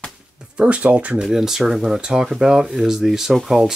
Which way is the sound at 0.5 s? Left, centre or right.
Right.